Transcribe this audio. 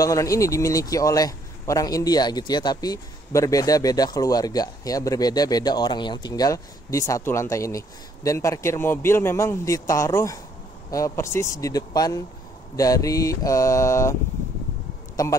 Bangunan ini dimiliki oleh orang India gitu ya, tapi berbeda-beda keluarga ya, berbeda-beda orang yang tinggal di satu lantai ini. Dan parkir mobil memang ditaruh persis di depan dari tempat.